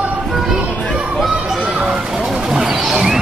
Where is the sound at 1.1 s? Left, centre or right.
Centre.